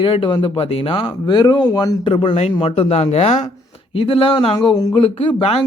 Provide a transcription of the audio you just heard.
Rate வந்து பார்த்தீங்கன்னா வெறும் 1999 மட்டும்தாங்க. இதில் நாங்கள் உங்களுக்கு பேங்க்.